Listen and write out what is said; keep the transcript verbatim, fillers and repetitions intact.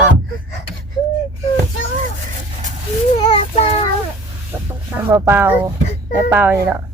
บ่เป่าได้เป่าอยู่ดอก.